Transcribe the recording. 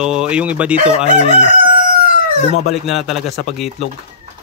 So yung iba dito ay bumabalik na talaga sa pag-iitlog.